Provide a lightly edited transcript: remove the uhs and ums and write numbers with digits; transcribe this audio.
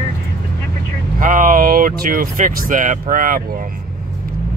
How to fix that problem.